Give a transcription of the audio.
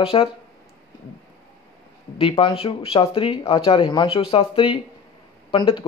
Parashar, Deepanshu Shastri, Acharya Himanshu Shastri, Pandit.